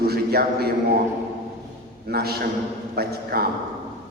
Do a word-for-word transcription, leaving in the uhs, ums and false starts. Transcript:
Дуже дякуємо нашим батькам.